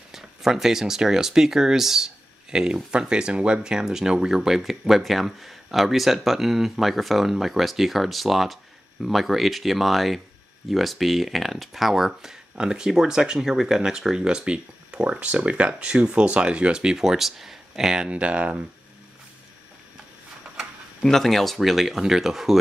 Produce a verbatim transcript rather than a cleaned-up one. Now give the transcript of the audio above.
Front-facing stereo speakers, a front-facing webcam, there's no rear web webcam, a reset button, microphone, micro S D card slot, micro H D M I, U S B, and power. On the keyboard section here, we've got an extra U S B port. So we've got two full-size U S B ports and um, nothing else really under the hood.